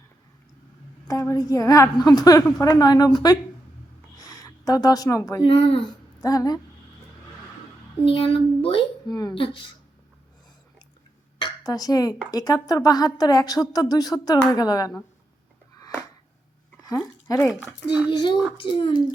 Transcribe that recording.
তারপরে কি হবে? 8 90-এর পরে 9 90, তাও 10 90। না না। তাহলে? 99। 100। তা সে 71 72 170 270 হয়ে গেল কেন? হ্যাঁ হ্যাঁ রে। জিজ্ঞাসা করছি।